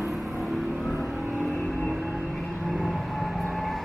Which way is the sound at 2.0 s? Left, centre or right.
Right.